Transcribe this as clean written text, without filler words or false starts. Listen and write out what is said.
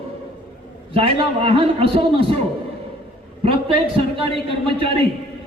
जायला वाहन असो नसो, प्रत्येक सरकारी कर्मचारी.